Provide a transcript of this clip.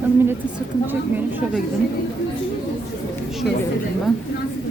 Milletin sırtını çekmeyelim. Şöyle gidelim. Şöyle yapayım ben.